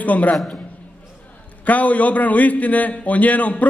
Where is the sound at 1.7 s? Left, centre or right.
Left.